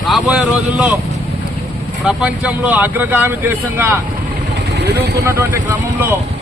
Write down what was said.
రాబోయే రోజుల్లో ప్రపంచంలో అగ్రగామి దేశంగా ఎదుగుతున్నటువంటి క్రమంలో.